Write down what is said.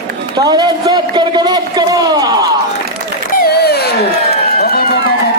टाळ्यांचा कडकडाट करा. बाबा, बाबा.